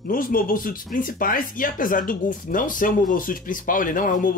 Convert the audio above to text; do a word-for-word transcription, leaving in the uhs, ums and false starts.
Nos Mobile Suits principais, e apesar do Gouf não ser o Mobile Suit principal, ele não é o Mobile